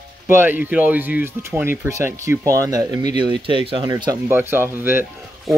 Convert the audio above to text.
But you could always use the 20% coupon that immediately takes 100 something bucks off of it.